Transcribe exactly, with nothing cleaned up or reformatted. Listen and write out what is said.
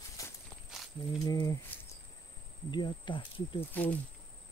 Ini di atas itu pun.